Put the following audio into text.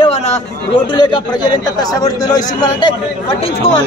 Road లేక ప్రజలు ఎంత కష్టపడుతున్నారో ఈ సినిమాలు అంటే పట్టించుకోవాలి.